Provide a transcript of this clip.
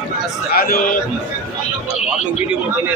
Hello, आप लोग video में बने।